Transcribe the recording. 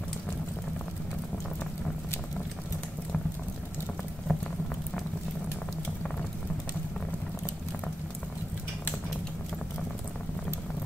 (no speech)